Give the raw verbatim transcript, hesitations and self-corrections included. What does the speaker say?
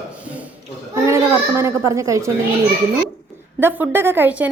അങ്ങനെ ദാ വർത്തമാനമൊക്കെ പറഞ്ഞ് കഴിച്ചുകൊണ്ട് ഇങ്ങനെ ഇരിക്കുന്നു. ഇതാ ഫുഡൊക്കെ കഴിച്ചതിന്.